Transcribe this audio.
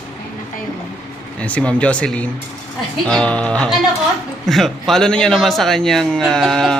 Kain na kayo. Ayan si Ma'am Jocelyn. Ano ko? Follow niyo naman sa kanyang